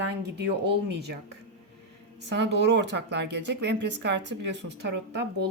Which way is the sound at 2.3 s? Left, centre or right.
Right.